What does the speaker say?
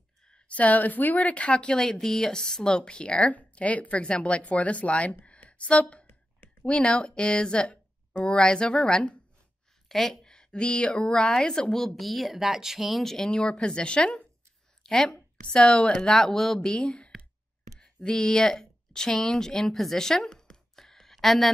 So if we were to calculate the slope here, okay, for example, like for this line, slope we know is rise over run, okay? The rise will be that change in your position, okay? So that will be the change in position. And then